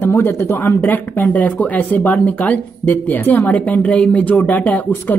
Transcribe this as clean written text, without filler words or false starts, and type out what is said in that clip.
हो जाता है तो हम direct pen drive को ऐसे बाहर निकाल देते हैं। इससे हमारे पेन ड्राइव में जो डाटा है उसका।